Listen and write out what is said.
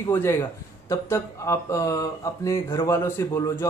हो जाएगा। तब तक आप अपने घर वालों से बोलो, जो।